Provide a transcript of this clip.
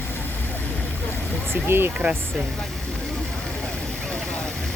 Цієї краси.